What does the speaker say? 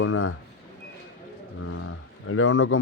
না, এটা অন্য।